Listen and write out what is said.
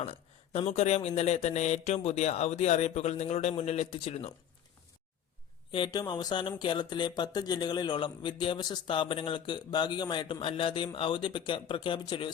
നമുക്കറിയാം, ഇന്നലെ തന്നെ ഏറ്റവും പുതിയ അവധി അറിയിപ്പുകൾ നിങ്ങളുടെ മുന്നിൽ എത്തിച്ചിരുന്നു. ഏറ്റവും അവസാനം കേരളത്തിലെ 10 ജില്ലകളിലോളം വിദ്യാഭ്യാസ സ്ഥാപനങ്ങൾക്ക് ഭാഗികമായിട്ടും അല്ലാതെയും അവധി പ്രഖ്യാപിച്ചൊരു.